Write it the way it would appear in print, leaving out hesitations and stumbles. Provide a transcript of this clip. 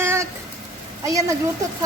Ayan, nagluto.